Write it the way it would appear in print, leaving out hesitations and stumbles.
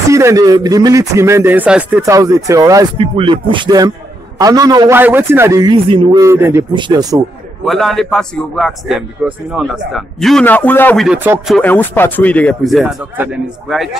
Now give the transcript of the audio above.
Si dɛn, di militri mɛn dɛn insay State House de tɛrɔrayz pipul, de push dɛn. A nɔ no way. Wetin na di rizin we dɛn de push dɛn so? Wɛl, dat de pas yu go aks dɛn bikɔs mi nɔ ɔndastand. Yu na udat wi de tɔk to ɛn us pati we yu de riprizɛnt? Na Dr. Dennis Bright,